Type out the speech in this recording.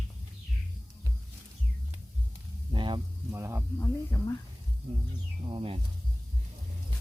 นะครับหมดแล้วครับ มานี่กลับมา โอ้แมน